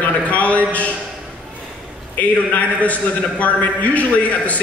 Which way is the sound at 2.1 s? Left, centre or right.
Left.